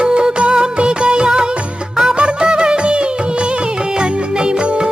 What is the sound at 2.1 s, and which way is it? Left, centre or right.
Music, right.